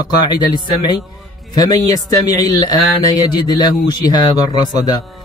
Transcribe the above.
مقاعد للسمع فمن يستمع الآن يجد له شهابا رصدا.